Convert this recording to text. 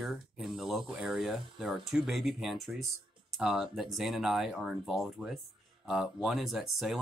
Here in the local area, there are two baby pantries that Zane and I are involved with. One is at Salem.